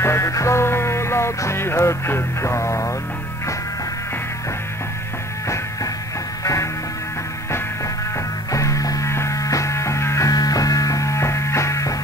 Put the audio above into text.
But so long she had been gone.